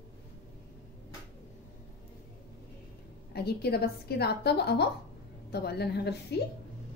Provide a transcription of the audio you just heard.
أجيب كده بس كده على الطبق اهو، الطبق اللي أنا هغرف فيه.